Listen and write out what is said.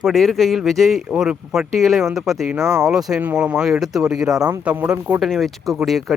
இப்படி இருக்கையில் விஜய் ஒரு பட்டியலை வந்து பார்த்திங்கன்னா ஆலோசனையின் மூலமாக எடுத்து வருகிறாராம். தம்முடன் கூட்டணி வச்சுக்கக்கூடிய.